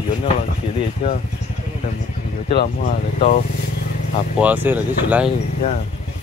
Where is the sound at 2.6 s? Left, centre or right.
Left.